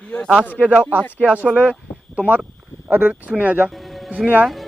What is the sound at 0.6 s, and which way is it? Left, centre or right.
Speech, right.